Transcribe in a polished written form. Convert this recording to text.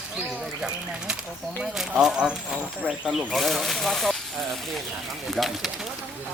เอาแวะตะลุงได้แล้ว